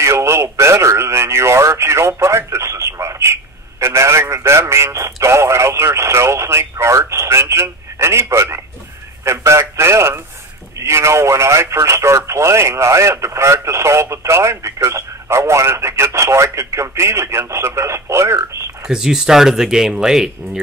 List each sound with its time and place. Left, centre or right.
0.0 s speech: right
18.9 s speech: centre